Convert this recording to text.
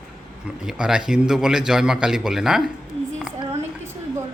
ওরা হিন্দু বলে জয় মা কালী বলে না? জি স্যার, অনেক কিছুই বলে।